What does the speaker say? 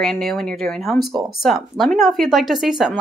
Brand new when you're doing homeschool. So let me know if you'd like to see something.